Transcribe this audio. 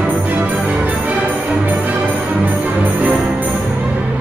(no speech)